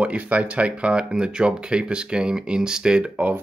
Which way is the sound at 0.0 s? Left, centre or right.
Right.